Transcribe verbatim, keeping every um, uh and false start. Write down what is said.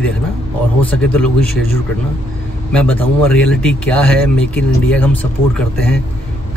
देखना और हो सके तो लोगों से शेयर जरूर करना। मैं बताऊंगा रियलिटी क्या है, मेक इन इंडिया हम सपोर्ट करते हैं।